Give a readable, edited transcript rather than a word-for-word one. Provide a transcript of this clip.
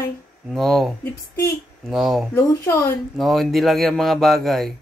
No. Lipstick. No. Lotion. No, hindi lang yan mga bagay.